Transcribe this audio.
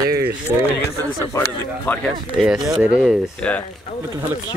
Sir. Are you gonna put this a part of the podcast? Yes, it is. Yeah. Looking hella cute.